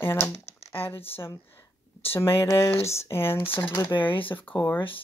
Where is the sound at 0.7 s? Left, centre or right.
Left.